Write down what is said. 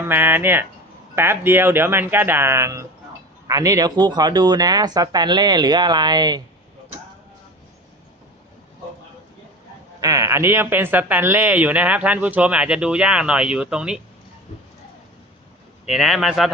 มาเนี่ยแป๊บเดียวเดี๋ยวมันก็ด่าง อันนี้เดี๋ยวครูขอดูนะสแตนเล่หรืออะไร อันนี้ยังเป็นสแตนเล่อยู่นะครับ ท่านผู้ชมอาจจะดูยากหน่อยอยู่ตรงนี้ เห็นนะมันสะ